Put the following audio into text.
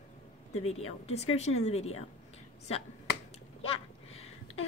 The video. Description of the video. So, yeah. I